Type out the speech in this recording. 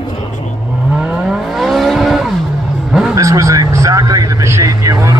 This was exactly the machine you would